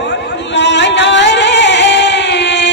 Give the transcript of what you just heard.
ମନରେ।